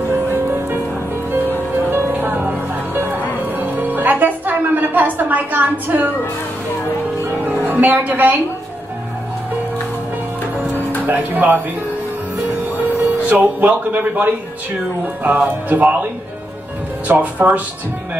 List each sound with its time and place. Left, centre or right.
0.3 s music: right
1.9 s music: right
7.6 s a woman's voice: right
11.1 s speech: right
12.8 s speech: right
17.1 s speech: right